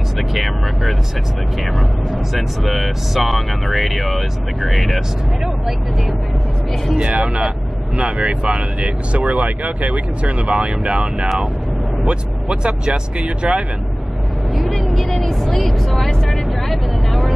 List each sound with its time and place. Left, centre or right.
0.2 s speech: centre
7.0 s speech: right
11.1 s speech: centre
12.6 s speech: right
14.5 s vehicle: centre